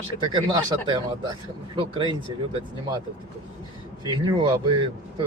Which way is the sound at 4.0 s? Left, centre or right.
Centre.